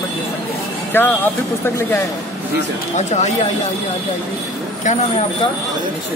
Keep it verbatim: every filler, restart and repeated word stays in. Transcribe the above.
दे सकते हैं। क्या आप भी पुस्तक लेके आए हैं? जी सर। अच्छा, आइए आइए आइए आइए आइए। क्या नाम है आपका?